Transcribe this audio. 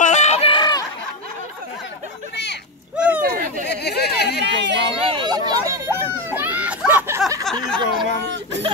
Here you go, mama.